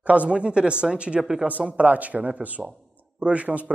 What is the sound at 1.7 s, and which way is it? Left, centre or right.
Speech, right.